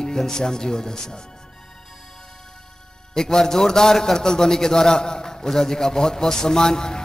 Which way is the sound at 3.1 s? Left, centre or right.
Centre.